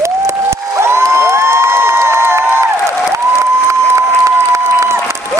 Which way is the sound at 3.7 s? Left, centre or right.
Right.